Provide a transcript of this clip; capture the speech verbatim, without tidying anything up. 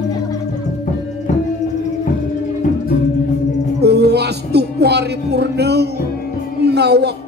Wastu paripurna nawak.